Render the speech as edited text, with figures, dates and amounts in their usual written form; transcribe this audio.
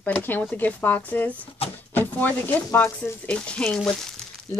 But it came with the gift boxes. And for the gift boxes, it came with